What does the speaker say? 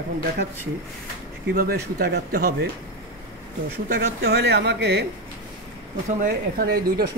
এখন দেখাচ্ছি কিভাবে সুতা গাঁথতে হবে। তো সুতা গাঁথতে হলে আমাকে প্রথমে এখানে দুইটা।